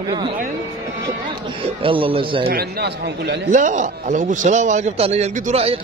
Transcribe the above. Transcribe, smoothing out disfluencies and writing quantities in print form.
يلا الله يسهل. الناس حنقول عليه. لا أنا بقول سلام على القفطان، هي لقيته راح.